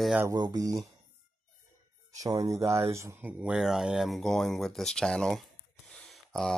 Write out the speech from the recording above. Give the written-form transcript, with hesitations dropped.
I will be showing you guys where I am going with this channel.